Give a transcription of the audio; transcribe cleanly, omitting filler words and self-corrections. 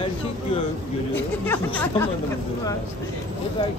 Erkek görüyorum. Hiç hoşlanmadım bu durumdan. Hep erkek.